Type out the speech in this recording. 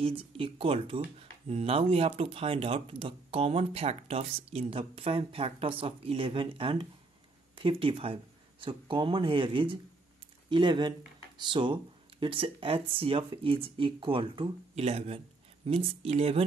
Is equal to, now we have to find out the common factors in the prime factors of 11 and 55. So common here is 11, so its HCF is equal to 11, means 11.